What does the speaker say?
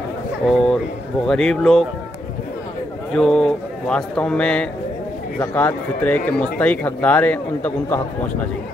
और वो गरीब लोग जो वास्तव में ज़कात फ़ितरे के मुस्तहिक हकदार हैं, उन तक उनका हक पहुंचना चाहिए।